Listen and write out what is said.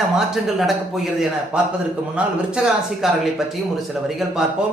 மாற்றங்கள் நடக்கப் போகிறது என பார்ப்பதற்கு முன்னால் விருச்சக ராசிக்காரர்களை பற்றியும் ஒரு சில வரிகள் பார்ப்போம்.